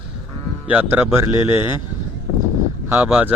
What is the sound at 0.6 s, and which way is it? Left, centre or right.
Speech, centre.